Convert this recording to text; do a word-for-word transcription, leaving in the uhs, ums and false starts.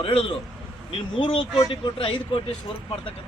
ಅವ್ರು ಹೇಳಿದ್ರು, ನೀನು ಮೂರು ಕೋಟಿ ಕೊಟ್ಟರೆ ಐದು ಕೋಟಿ ವರ್ಕ್ ಮಾಡ್ತಕ್ಕಂಥ.